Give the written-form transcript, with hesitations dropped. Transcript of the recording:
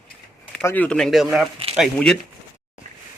พักอยู่ตำแหน่งเดิมนะครับไอ้หูยึด